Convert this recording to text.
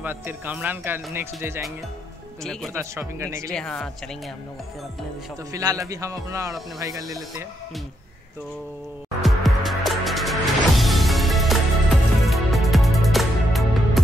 बाद फिर कामरान का नेक्स्ट डे जाएंगे कुर्ता शॉपिंग करने के लिए। हाँ चलेंगे हम लोग फिर अपने भी शॉपिंग। तो फिलहाल अभी हम अपना और अपने भाई का ले लेते हैं। तो।